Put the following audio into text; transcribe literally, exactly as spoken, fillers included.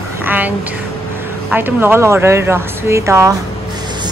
And item lo lo ra ra sweet.